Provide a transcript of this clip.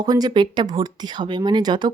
কখন যে পেটটা ভর্তি হবে, মানে যত।